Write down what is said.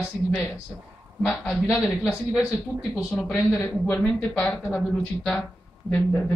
Diverse, ma al di là delle classi diverse tutti possono prendere ugualmente parte alla velocità del